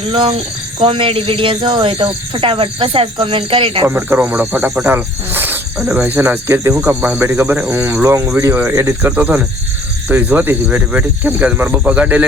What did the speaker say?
Long comedy video જોવો હોય તો ફટાફટ 50 કોમેન્ટ કરી નાખો. કોમેન્ટ કરવા મળો ફટાફટ, હાલો. અને ભાઈ છે ને, આજ કીર્તિ હું કામ પાસે બેઠી ખબર હે? હું long video edit કરતો હતો ને તો એ જોતી હતી બેઠી બેઠી, કેમ કે આજે મારા પપ્પા ગાડી લઈને.